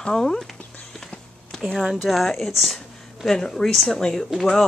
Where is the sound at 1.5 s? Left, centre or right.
Centre.